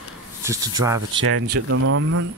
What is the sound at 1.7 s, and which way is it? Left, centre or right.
Speech, right.